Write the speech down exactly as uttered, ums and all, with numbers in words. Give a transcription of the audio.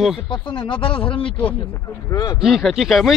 Пацаны, надо разгромить офис. Тихо, тихо, мы.